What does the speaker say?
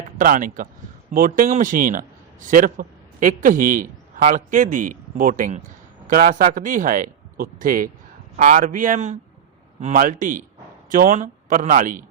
Electronic VOTING machine صرف اک ہی حلقے دی VOTING کرا سکدی ہے، اوتھے RBM multi چون پرنالی۔